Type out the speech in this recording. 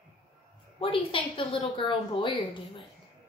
What do you think the little girl and boy are doing?